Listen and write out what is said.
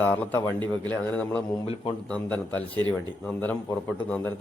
ആറളത്തെ വണ്ടി വെക്കല്. അങ്ങനെ നമ്മളെ മുമ്പിൽ പോണ്ട് നന്ദനം, തലശ്ശേരി വണ്ടി നന്ദനം പുറപ്പെട്ടു. നന്ദനത്തിൽ.